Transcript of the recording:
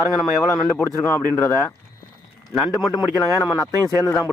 பாருங்க நம்ம எவ்வளோ நண்டு பிடிச்சிருக்கோம் அப்படின்றத. நண்டு மட்டும் பிடிக்கலங்க, நம்ம நத்தையும் சேர்ந்து தான்.